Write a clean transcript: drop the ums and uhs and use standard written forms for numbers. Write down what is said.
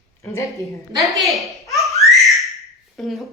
धर की, हा. धर की.